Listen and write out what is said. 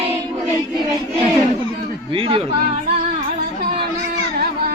Video. அழகான.